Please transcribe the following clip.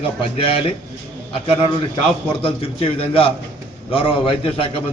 పనిచేయాలి. అక్కడ ఉన్నటువంటి స్టాఫ్ కొరతలు తీర్చే విధంగా గౌరవ వైద్య శాఖ.